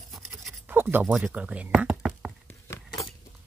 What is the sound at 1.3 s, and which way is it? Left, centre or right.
Speech, centre.